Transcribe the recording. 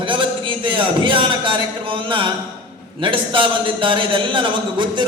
ಭಗವದ್ಗೀತೆಯ ಅಭಿಯಾನ ಕಾರ್ಯಕ್ರಮವನ್ನು ನಡೆಸ್ತಾ ಬಂದಿದ್ದಾರೆ. ಇದೆಲ್ಲ ನಮಗೆ ಗೊತ್ತಿರುವ.